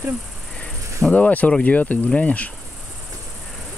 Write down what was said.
Ну давай 49-й глянешь.